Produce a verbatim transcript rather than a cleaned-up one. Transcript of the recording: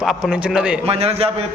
అప్పటి నుంచి ఉన్నది. మంజన జాబ్.